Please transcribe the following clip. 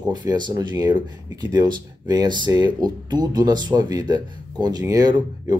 Confiança no dinheiro e que Deus venha ser o tudo na sua vida. Com dinheiro eu